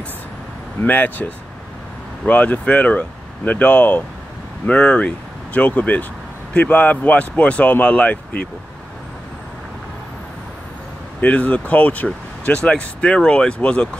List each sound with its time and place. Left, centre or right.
0.8 s speech: left
11.1 s speech: centre